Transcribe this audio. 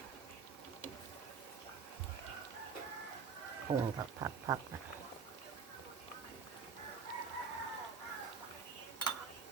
พุ่งพักพักพักนะ